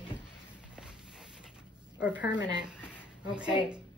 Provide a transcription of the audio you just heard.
Or permanent. Okay.